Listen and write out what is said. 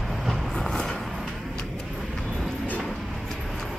(no speech)